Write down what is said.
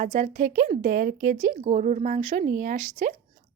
বাজার থেকে 1.5 কেজি গরুর মাংস নিয়ে আসছে।